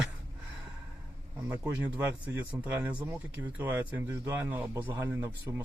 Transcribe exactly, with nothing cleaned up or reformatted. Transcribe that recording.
На кожній дверці є центральний замок, який відкривається індивідуально або загальний на всю.